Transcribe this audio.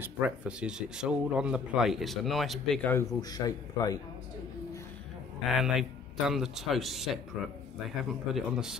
Breakfast is it's all on the plate. It's a nice big oval shaped plate, and they've done the toast separate. They haven't put it on the